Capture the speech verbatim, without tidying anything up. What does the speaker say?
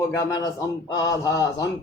గమన సంపాదా.